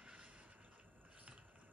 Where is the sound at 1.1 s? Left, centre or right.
Right.